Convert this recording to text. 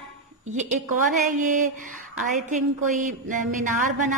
ये एक और है, ये I think कोई मीनार बना।